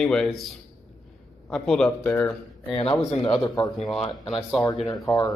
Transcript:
Anyways, I pulled up there and I was in the other parking lot and I saw her get in her car.